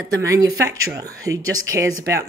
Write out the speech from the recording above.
At the manufacturer who just cares about